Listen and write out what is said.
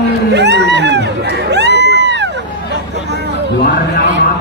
Luar biasa.